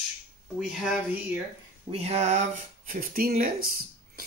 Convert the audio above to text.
We have here, we have 15 lens.